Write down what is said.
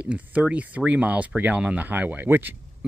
And 33 miles per gallon on the highway, which